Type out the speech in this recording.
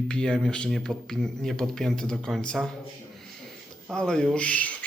PM jeszcze nie podpięty do końca, ale już.